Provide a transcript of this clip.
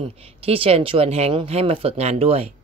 ที่เชิญชวนแฮงค์ให้มาฝึกงานด้วย